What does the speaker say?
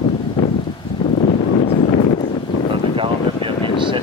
Total de 49,7.